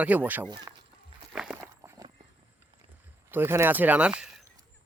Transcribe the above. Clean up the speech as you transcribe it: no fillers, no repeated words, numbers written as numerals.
বসাবো। তো এখানে আছে রানার।